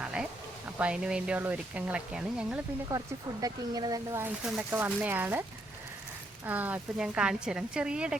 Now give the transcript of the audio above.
നാളെ. അപ്പോൾ അതിന് വേണ്ടിയുള്ള ഒരുക്കങ്ങളൊക്കെയാണ്. ഞങ്ങൾ പിന്നെ കുറച്ച് ഫുഡൊക്കെ ഇങ്ങനെ തന്നെ വാങ്ങിച്ചുകൊണ്ടൊക്കെ വന്നതാണ്. ഇപ്പം ഞാൻ കാണിച്ചു തരാം. ചെറിയ.